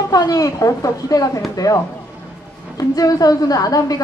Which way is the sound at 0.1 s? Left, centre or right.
Left.